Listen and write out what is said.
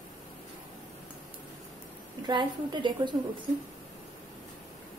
Dry ফ্রুটের decoration করছি।